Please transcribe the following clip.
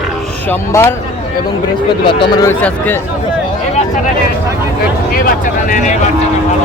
সোমবার এবং বৃহস্পতিবার। তো আমরা রয়েছে আজকে। এই বাচ্চাটা নেন, এই বাচ্চাটা।